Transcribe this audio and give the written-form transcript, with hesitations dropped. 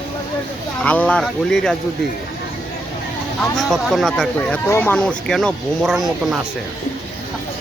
আল্লাহর অলিরা যদি সত্য না থাকতো, এত মানুষ কেন ভোমরার মতন আসে?